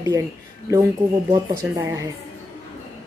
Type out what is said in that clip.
The end लोगों को वो बहुत पसंद आया है।